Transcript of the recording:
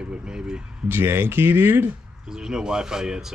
But maybe. Janky, dude? Because there's no Wi-Fi yet, so.